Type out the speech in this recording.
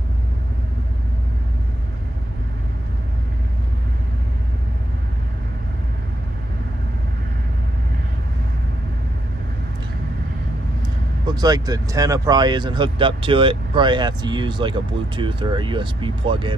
Looks like the antenna probably isn't hooked up to it. Probably have to use like a Bluetooth or a USB plug-in.